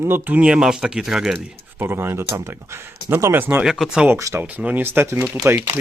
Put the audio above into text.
No tu nie ma aż takiej tragedii w porównaniu do tamtego. Natomiast no jako całokształt, no niestety, no tutaj.